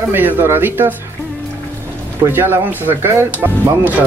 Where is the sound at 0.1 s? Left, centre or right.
Right.